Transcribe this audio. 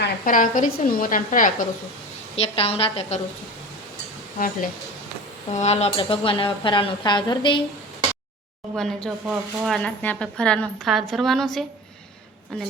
ફરાળ કરીશું ને હું અટાણે ફરાળ કરું છું, એક ટાણું રાતે કરું છું. એટલે તો હાલો આપણે ભગવાનને ફરાળનો થાળ ધરી દઈએ. ભગવાનને જો ભોળાનાથને આપણે ફરાળનો થાળ ધરવાનો છે અને.